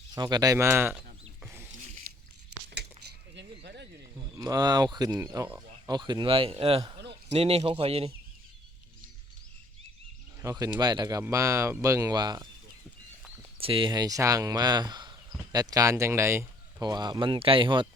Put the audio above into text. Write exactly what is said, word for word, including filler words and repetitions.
เฮาก็ได้มา มาเอาขึ้นเอาเอาขึ้นไว้เออนี่นี่ของข่อยอยู่นี่ เอาขึ้นไว้แล้วก็มาเบิ่งว่า สิให้ช่างมา จัดการจังใดเพราะว่ามันใกล้ฮอด